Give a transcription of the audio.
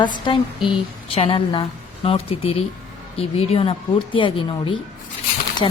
First time ಈ ಚಾನಲ್ನ ನೋಡ್ತಿದ್ದೀರಿ, ಈ ವಿಡಿಯೋನ ಪೂರ್ತಿಯಾಗಿ ನೋಡಿ.